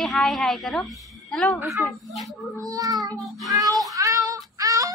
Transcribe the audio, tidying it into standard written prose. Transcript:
हाय हाय करो। हेलो उसमें।